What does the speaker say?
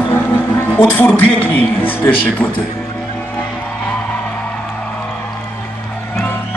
Utwór Biegnij z pierwszej płyty.